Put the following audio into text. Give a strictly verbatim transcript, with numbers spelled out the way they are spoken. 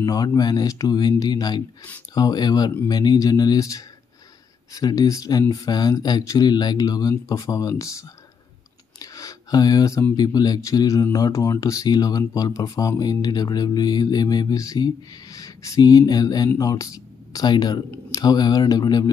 Not manage to win the night. However, many journalists, satirists and fans actually like Logan's performance. However, some people actually do not want to see Logan Paul perform in the W W E. They may be see, seen as an outsider. However, W W E.